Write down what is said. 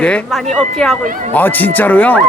네. 많이 어필하고 있습니다. 아, 진짜로요?